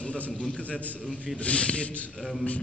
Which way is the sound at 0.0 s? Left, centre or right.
Left.